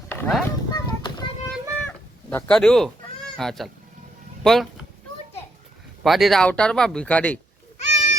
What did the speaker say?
हा, धक्का देऊ. हा, चल पळ. पाठी अवतार बा भिकारी.